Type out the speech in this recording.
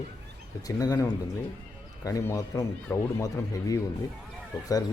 So చిన్నగానే ఉంటుంది కానీ మాత్రం క్రౌడ్ మాత్రం హెవీ ఉంది. ఒకసారి.